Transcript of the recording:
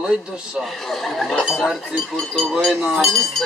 Болить душа, на серці хуртовина.